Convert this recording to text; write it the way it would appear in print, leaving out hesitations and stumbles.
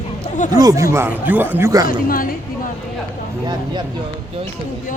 ဘူးကို view မှာ view ကအမြူက ဒီမှာလေဒီမှာ ဒီကပြောပြောဆို။